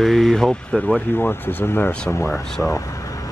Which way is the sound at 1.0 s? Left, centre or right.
Left.